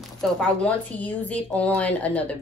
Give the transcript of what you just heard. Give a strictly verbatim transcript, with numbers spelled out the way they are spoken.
So if I want to use it on another